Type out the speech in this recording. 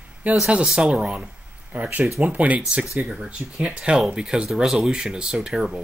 Yeah, this has a Celeron. Or actually, it's 1.86 gigahertz. You can't tell because the resolution is so terrible.